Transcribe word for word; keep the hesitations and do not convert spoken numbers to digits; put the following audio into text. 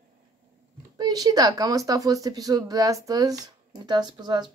Păi și da, cam asta a fost episodul de astăzi. Nu uitați să apăsați.